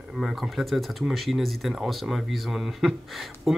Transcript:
Meine komplette Tattoo-Maschine sieht dann aus immer wie so ein